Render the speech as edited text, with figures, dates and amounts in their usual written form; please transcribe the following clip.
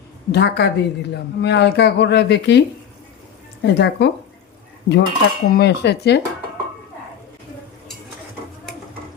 ঢাকা দিয়ে দিলাম। আমি হালকা করে দেখি, এই দেখো ঝোলটা কমে এসেছে।